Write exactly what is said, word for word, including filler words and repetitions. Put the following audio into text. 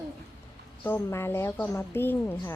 ต้มมาแล้วก็มาปิ้งค่ะ